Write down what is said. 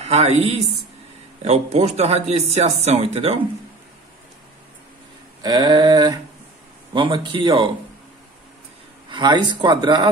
Raiz é o oposto da radiciação, entendeu? Vamos aqui, ó. Raiz quadrada.